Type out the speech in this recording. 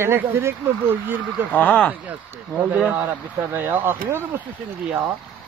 Elektrik mi bu 24 Aha. saatte gelsin? Ne oldu lan? Ya Rabbi tövbe ya. Akıyor mu su şimdi ya?